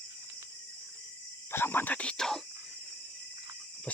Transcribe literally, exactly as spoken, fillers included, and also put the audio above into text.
Parang banda dito.